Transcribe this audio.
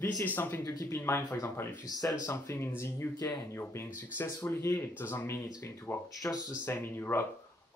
This is something to keep in mind. For example, if you sell something in the UK and you're being successful here, it doesn't mean it's going to work just the same in Europe.